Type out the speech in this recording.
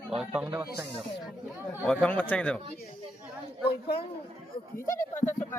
Oipangde watchangjok. Oipang watchangjok. Oipang, kita ni patah.